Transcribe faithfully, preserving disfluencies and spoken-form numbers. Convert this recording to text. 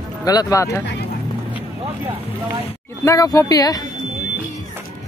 गलत बात है। कितना का फोपी है?